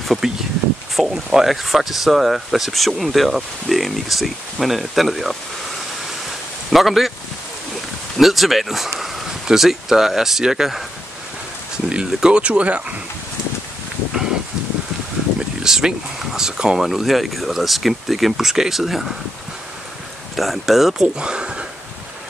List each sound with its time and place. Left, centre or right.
0.0 s speech: centre
6.7 s speech: centre
8.2 s speech: centre
11.9 s speech: centre
15.6 s speech: centre
20.3 s speech: centre
21.2 s speech: centre